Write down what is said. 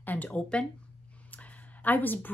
and open. I was